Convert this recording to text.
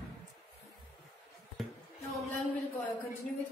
Now Amlan will continue with.